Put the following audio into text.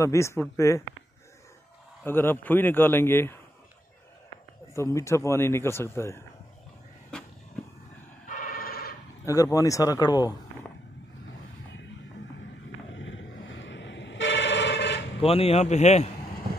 20 foot पे अगर आप खुई निकालेंगे तो मीठा पानी निकल सकता है, अगर पानी सारा कड़वा हो। पानी यहाँ पे है।